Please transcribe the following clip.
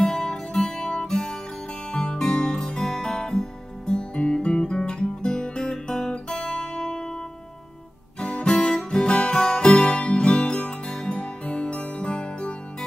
(no speech)